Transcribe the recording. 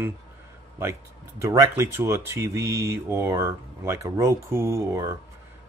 Like directly to a TV or like a Roku or